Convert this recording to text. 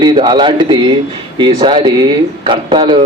అలాంటిది ఈసారి కర్తాలు.